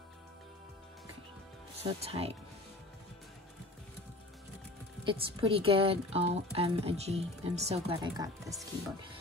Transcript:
Okay, so type. It's pretty good. OMG. I'm so glad I got this keyboard.